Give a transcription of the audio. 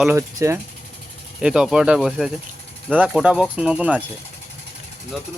হচ্ছে। এই তো অপারেটর বসে আছে। দাদা, কোটা বক্স নতুন আছে? নতুন।